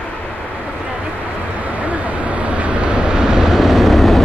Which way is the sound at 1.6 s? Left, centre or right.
Right.